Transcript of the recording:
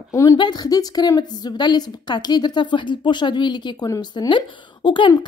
ومن بعد خديت كريمة الزبدة اللي تبقات لي، درتها في واحد ال poche à douille اللي كيكون مسنن، وكان.